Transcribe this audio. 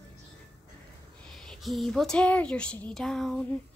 He will tear your city down.